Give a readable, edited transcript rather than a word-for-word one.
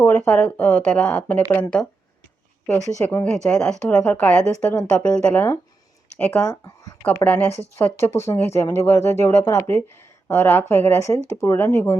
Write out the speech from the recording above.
थोडेफार त्याला आतमध्येपर्यंत व्यवस्थित शेकून घ्यायचे आहेत. असे थोड्याफार काळ्या दिसतात, नंतर आपल्याला त्याला ना एका कपड्याने असे स्वच्छ पुसून घ्यायचे आहे. म्हणजे वरचं जेवढं पण आपली राख वगैरे असेल ते पूर्ण निघून.